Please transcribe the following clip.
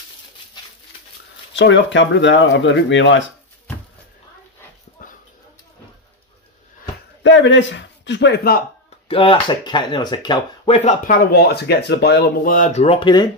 Sorry, off camera there, I didn't realise. There it is. Just waiting for that. I said kettle, no, I said kettle. Wait for that pan of water to get to the boil and we'll drop it in.